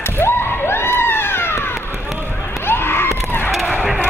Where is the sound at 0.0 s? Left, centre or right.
Left.